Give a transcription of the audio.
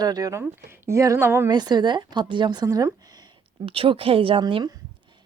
Arıyorum. Yarın ama MSÜ'de patlayacağım sanırım. Çok heyecanlıyım.